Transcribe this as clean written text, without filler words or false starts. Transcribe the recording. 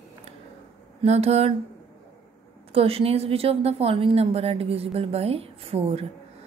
Now third question is, which of the following number are divisible by 4?